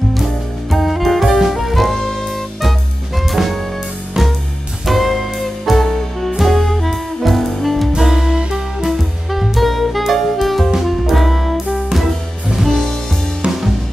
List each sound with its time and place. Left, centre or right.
0.1 s music: centre
4.8 s music: centre
8.1 s music: centre
8.8 s music: centre